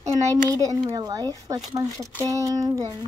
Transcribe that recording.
And I made it in real life with a bunch of things and